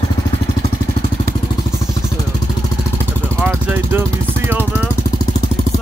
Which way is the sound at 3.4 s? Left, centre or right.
Centre.